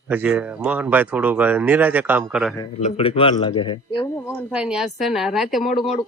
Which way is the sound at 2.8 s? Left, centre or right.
Left.